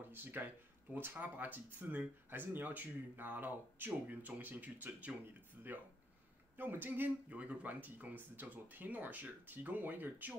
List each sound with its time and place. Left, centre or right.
0.1 s speech: right
6.5 s speech: right